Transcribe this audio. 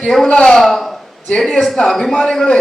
ಕೇವಲ ಜೆಡಿಎಸ್ನ ಅಭಿಮಾನಿಗಳು.